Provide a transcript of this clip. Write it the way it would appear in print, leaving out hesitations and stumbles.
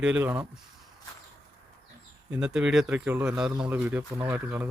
വീഡിയോയിൽ കാണാം. ഇന്നത്തെ വീഡിയോ ഇത്രയൊക്കെ ഉള്ളൂ. എല്ലാവരും നമ്മുടെ വീഡിയോ പൂർണ്ണമായിട്ടും കാണുക.